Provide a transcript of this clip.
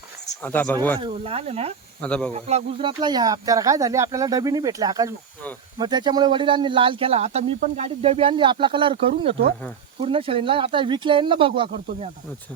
आता भगवा. लाल आहे ना. आता भगवा. आपला गुजरातला ह्या हप्त्याला काय झाले, आपल्याला डबी नाही भेटले आकाश भाऊ. मग त्याच्यामुळे वडिलांनी लाल केला. आता मी पण गाडीत डबी आणली, आपला कलर करून घेतो पूर्ण शेळीला. आता विकल्या ना भगवा करतो मी आता. अच्छा.